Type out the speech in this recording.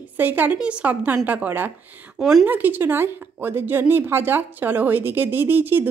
সেই কারণেই সাবধানটা করা, অন্য কিছু নয়, ওদের জন্যেই ভাজা। চলো ওইদিকে দিয়ে দিয়েছি।